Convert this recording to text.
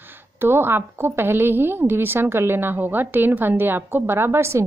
तो आपको पहले ही डिवीजन कर लेना होगा। 10 फंदे आपको बराबर से।